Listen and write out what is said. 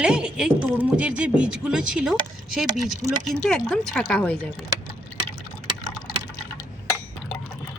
এই তরমুজের যে বীজগুলো ছিল সেই বীজগুলো কিন্তু একদম ছাঁকা হয়ে যাবে।